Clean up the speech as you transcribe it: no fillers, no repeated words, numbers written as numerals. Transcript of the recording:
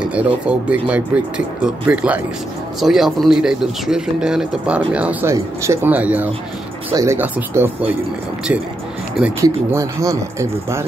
804 Big Mike Brick Lights. So y'all finna leave that description down at the bottom, y'all. Say, check them out, y'all. Say, they got some stuff for you, man. I'm telling you. And they keep it 100, everybody.